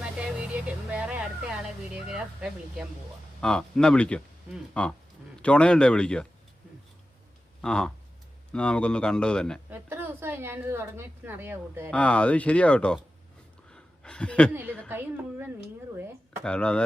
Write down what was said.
മറ്റേ വീഡിയോ വേറെ അടുത്ത ആളെ വീഡിയോഗ്രാഫറെ വിളിക്കാൻ പോവാ. ആ, എന്നാ വിളിക്കുക. ആ, ചുണയുണ്ടേ വിളിക്കുക. ആ, എന്നാ നമുക്കൊന്ന് കണ്ടത് തന്നെ. എത്ര ദിവസമായി ഞാനിത് തുടങ്ങിയിട്ടെന്നറിയാ കൂട്ടുകാരെ. ആ, അത് ശരിയാ കേട്ടോ. തീരുന്നില്ല, ഇത് കൈ മുഴുവൻ നീറുവേ. കാരണം അത്.